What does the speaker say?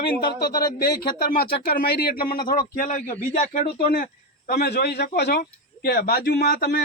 આવીને તરતો તરત બે ખેતરમાં ચક્કર મારી એટલે મને થોડો ખ્યાલ આવી ગયો. બીજા ખેડૂતોને તમે જોઈ શકો છો કે બાજુમાં તમે.